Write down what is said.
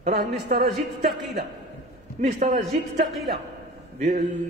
راه المسطره جد ثقيلة، مسطرة جد ثقيلة.